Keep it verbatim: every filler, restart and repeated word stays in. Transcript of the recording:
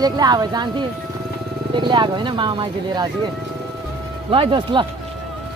एक्लै आयो भए जान्थेँ, एक्लै आएको होइन, मामा माइजू लिएर आएको छु कि। ल है दोस्त ल।